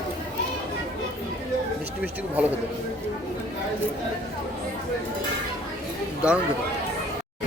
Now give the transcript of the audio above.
মিষ্টি মিষ্টি, খুব ভালো খেতে, দারুণ খেতে।